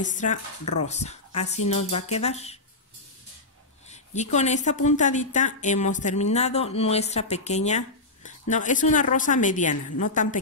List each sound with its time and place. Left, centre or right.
0.0 s a woman's voice: left
3.9 s a woman's voice: centre